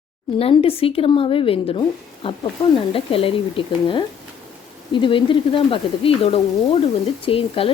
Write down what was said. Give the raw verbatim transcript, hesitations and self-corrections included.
நண்டு சீக்கிரமாகவே வெந்துடும். அப்பப்போ நண்டை கிளறி விட்டுக்குங்க. இது வெந்திருக்குதான் பார்க்கறதுக்கு இதோட ஓடு வந்து சேஞ்ச் கலர்.